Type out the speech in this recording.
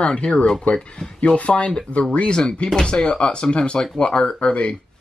Around here real quick, you'll find the reason people say sometimes, like, what are they?